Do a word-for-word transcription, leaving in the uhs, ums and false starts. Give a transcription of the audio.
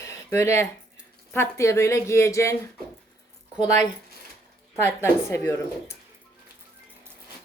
Böyle pat diye böyle giyeceğin kolay taytları seviyorum.